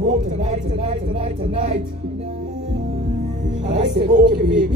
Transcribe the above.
Home tonight, tonight, tonight, tonight. And I said, okay, baby.